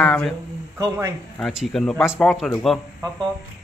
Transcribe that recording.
Không anh. À, chỉ cần nộp passport thôi đúng không? Passport.